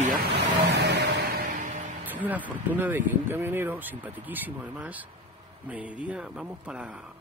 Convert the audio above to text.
Tuve la fortuna de que un camionero, simpatiquísimo además, me diga, vamos para